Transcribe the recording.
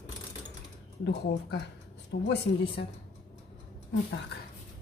Духовка 180. Вот так.